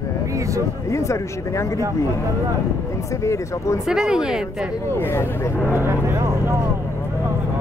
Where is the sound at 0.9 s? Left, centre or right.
Left.